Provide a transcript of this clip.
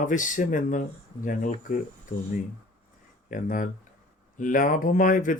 ആവശ്യമെന്ന് ഞങ്ങൾക്ക് തോന്നി. എന്നാൽ ലാഭമായി.